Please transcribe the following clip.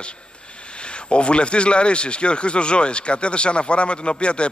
Ο βουλευτής Λαρίσης, κ. Χρήστος Ζώης, κατέθεσε αναφορά με την οποία το